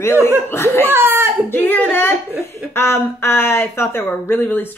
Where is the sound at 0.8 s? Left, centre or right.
Right.